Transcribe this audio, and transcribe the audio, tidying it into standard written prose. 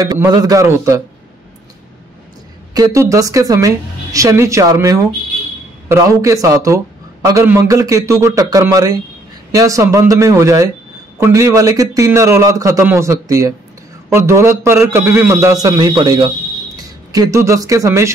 मददगार होता है। केतु 10 के समय शनि 4 में हो, राहु के साथ हो, अगर मंगल केतु को टक्कर मारे या संबंध में हो जाए, कुंडली वाले के 3 नर औलाद खत्म हो सकती है और दौलत पर कभी भी मंदा असर नहीं पड़ेगा। केतु 10 के समय।